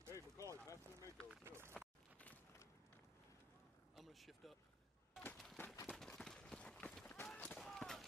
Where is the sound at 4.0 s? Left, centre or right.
Centre.